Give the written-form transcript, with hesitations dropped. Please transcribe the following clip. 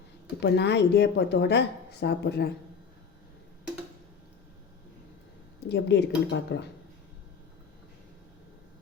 இப்போ நான் இடியாப்பத்தோடு சாப்பிட்றேன். எப்படி இருக்குன்னு பார்க்கலாம்.